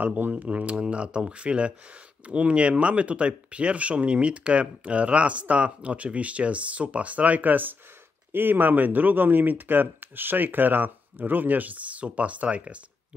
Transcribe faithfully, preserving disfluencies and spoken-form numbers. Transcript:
Album mm, na tą chwilę u mnie. Mamy tutaj pierwszą limitkę Rasta, oczywiście z Supa Strikas, i mamy drugą limitkę Shakera, również z Supa Strikas.